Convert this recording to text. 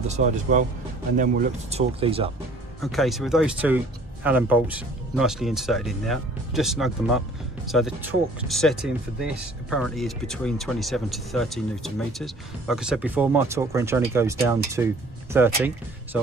The side as well, and then we'll look to torque these up. Okay, so with those two Allen bolts nicely inserted in there, just snug them up. So the torque setting for this apparently is between 27 to 30 Newton meters. Like I said before, my torque wrench only goes down to 30, so